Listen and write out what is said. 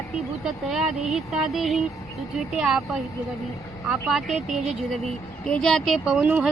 भूत तया देही ता देही, पृथ्वी ते आप गिरवी, आपा ते तेज जिरवी, तेजा ते पवनु.